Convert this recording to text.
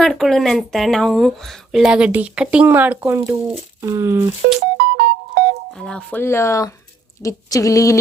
ಮಾಡ್ಕೊಳ್ಳೋಣಂತ ನಾವು ಉಳ್ಳಾಗಡ್ಡಿ ಕಟ್ಟಿಂಗ್ ಮಾಡಿಕೊಂಡು ಅಲ್ಲ ಫುಲ್ ಗಿಚ್ಚು ಗಿಲಿ.